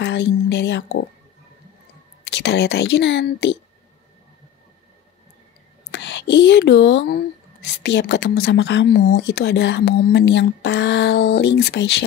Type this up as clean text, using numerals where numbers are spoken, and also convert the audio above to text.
Paling dari aku. Kita lihat aja nanti. Iya dong, setiap ketemu sama kamu itu adalah momen yang paling spesial.